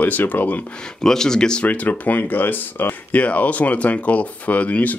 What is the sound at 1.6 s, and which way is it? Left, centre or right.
Speech, left.